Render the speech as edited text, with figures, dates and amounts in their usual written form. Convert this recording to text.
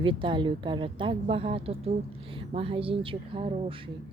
Віталію каже, так багато тут, магазинчик хороший.